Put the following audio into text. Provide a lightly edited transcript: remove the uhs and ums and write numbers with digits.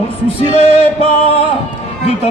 Soucierai pas de ta.